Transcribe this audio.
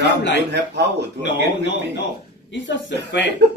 Don't have power to against No, no, me. No. It's just a fact.